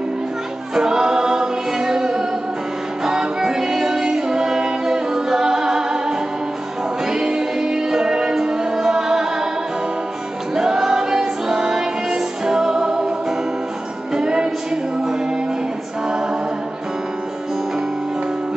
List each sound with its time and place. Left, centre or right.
0.7 s music: centre
10.5 s music: centre
14.1 s music: centre
16.1 s a capella: centre